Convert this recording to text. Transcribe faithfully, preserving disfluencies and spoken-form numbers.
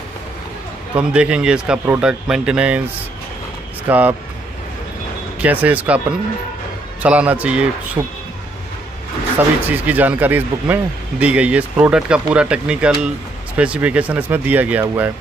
तो हम देखेंगे इसका प्रोडक्ट मेंटेनेंस, इसका कैसे इसका अपन चलाना चाहिए, सभी चीज़ की जानकारी इस बुक में दी गई है। इस प्रोडक्ट का पूरा टेक्निकल स्पेसिफिकेशन इसमें दिया गया हुआ है।